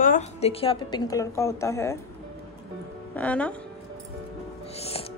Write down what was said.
देखिए यहाँ पे पिंक कलर का होता है ना।